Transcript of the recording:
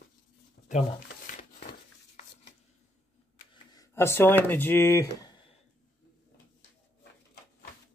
تمام. هسه وين نجي؟